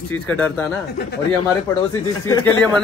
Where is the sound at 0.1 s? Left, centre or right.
Centre.